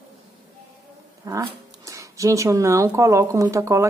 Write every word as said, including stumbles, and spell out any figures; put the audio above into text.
Tá? Gente, eu não coloco muita cola.